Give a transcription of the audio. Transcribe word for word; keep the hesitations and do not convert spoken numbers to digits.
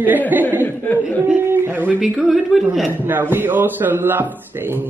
That would be good, wouldn't it? No, we also loved staying.